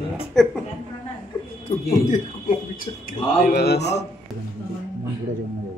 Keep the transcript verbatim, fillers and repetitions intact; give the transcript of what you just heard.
তোর প্রতি এরকম অবিচার। দেবাদাস।